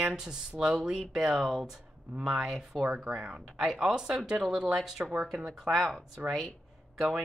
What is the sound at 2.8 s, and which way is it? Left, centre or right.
Speech, right.